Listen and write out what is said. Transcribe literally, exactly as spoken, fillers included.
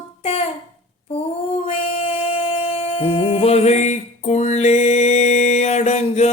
பூவே. பூவகைக்குள்ளே அடங்க.